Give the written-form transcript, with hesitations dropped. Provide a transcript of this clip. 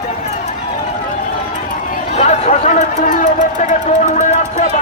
শ্মশানের চুলির ওপর থেকে ড্রোন উড়ে যাচ্ছে।